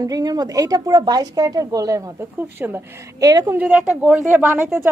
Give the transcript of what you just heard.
Ring এর মধ্যে এইটা পুরো 22 ক্যারেটের গোল্ডের মতো, খুব সুন্দর। এরকম যদি একটা গোল্ড দিয়ে বানাইতে চাও।